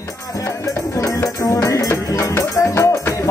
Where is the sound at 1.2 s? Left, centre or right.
Left.